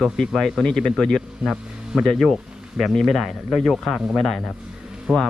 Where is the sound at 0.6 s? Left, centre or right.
Centre.